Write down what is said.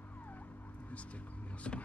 Jest uniosła.